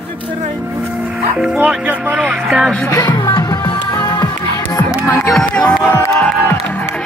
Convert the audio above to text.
О, Дед Мороз! Как же ты могла всю мою любовь?